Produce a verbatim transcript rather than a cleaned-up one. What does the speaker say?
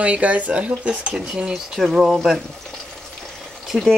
You guys, I hope this continues to roll, but today.